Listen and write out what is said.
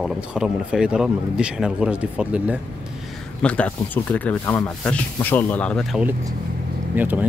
ولا متخرم ولا في اي ضرر، ما بنديش إحنا الغرز دي بفضل الله. مخدع الكونسول كده كده بيتعامل مع الفرش. ما شاء الله العربية اتحولت 180.